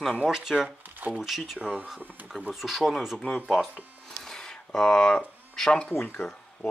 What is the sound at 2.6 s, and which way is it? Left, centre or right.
Speech, centre.